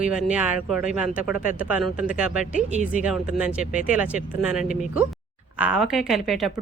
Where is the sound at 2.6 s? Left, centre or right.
Right.